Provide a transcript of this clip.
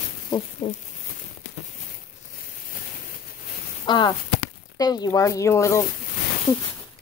Ah, there you are, you little.